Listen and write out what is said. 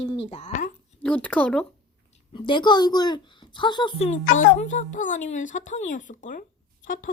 이거 어떻게 알아? 내가 이걸 샀었으니까 솜사탕 아니면 사탕이었을걸? 사탕.